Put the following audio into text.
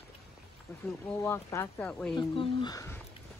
We'll walk back that way. And